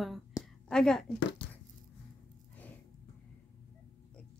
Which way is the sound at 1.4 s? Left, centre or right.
Left.